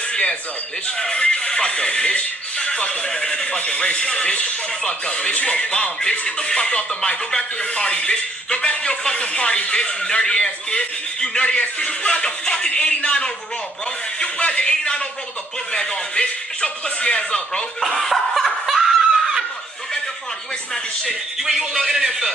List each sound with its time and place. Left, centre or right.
0.1 s a sound: left
0.9 s speech: left
17.9 s snicker: centre
20.7 s speech: centre
21.4 s a man's voice: centre